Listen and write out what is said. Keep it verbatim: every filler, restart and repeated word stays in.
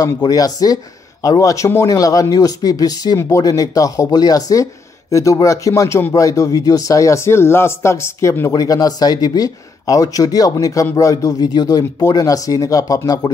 কৰি আছে। আৰু আজি মৰ্ণিং লগা নিউজ বি বেছি ইম্পৰ্টেণ্ট একটা হ'বলৈ আছে। এইটোৰ পৰা কিমান জন পৰা এইটো ভিডিঅ' চাই আছে, লাষ্ট তাক স্কিপ নকৰি কেনে চাই দিবি। আৰু যদি আপুনি খান পৰা এইটো ভিডিঅ'টো ইম্পৰ্টেণ্ট আছে এনেকুৱা ভাৱনা কৰি।